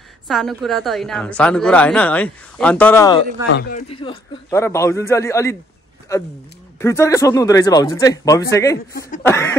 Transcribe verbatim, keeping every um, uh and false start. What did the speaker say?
सानो कुरा त होइन, सानो कुरा होइन है। अनि तर तर भाउजूले चाहिँ अलि अलि फ्युचरकै सोध्नु हुँदो रहेछ भाउजूले चाहिँ, भविष्यकै।